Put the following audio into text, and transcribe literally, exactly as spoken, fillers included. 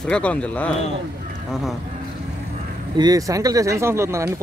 శ్రీకాకుళం జిల్లా. ఆహా. ఇది సంకల్ చేసి ఎన్ని సంవత్సరాలు అవుతున్నారు అన్ని?